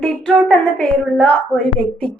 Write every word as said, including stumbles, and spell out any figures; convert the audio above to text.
ഡിട്രോട്ട് എന്ന പേരുള്ള ഒരു വ്യക്തിക്ക്.